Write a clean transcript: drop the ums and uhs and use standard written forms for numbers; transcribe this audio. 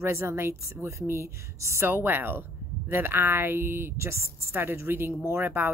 Resonates with me so well that I just started reading more about.